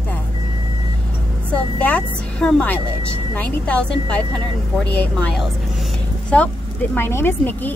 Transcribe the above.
So that's her mileage, 90,548 miles. So my name is Nikki.